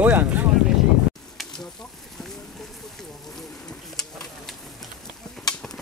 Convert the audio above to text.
János.